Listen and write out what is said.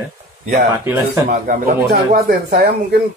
Ya, itu semangat kami. Tapi jangan khawatir, saya mungkin.